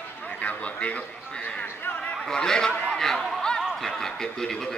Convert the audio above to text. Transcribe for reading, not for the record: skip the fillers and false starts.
จังหวะนี้ครับ จังหวะนี้ครับยังขาดเกินอยู่ครับ